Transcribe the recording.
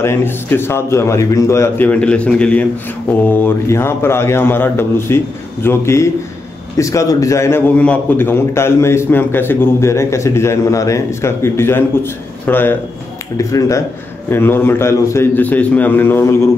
रहे हैं। इसके साथ जो हमारी विंडो आ जाती है वेंटिलेशन के लिए। और यहाँ पर आ गया हमारा WC, जो कि इसका जो डिज़ाइन है वो भी मैं आपको दिखाऊंगा कि टाइल में इसमें हम कैसे ग्रूव दे रहे हैं, कैसे डिज़ाइन बना रहे हैं। इसका डिज़ाइन कुछ थोड़ा डिफरेंट है नॉर्मल टाइलों से। जैसे इसमें हमने नॉर्मल ग्रूव